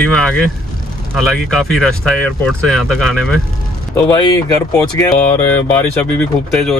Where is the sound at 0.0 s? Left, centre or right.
Centre.